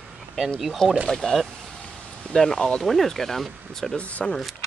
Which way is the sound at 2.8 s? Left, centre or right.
Centre.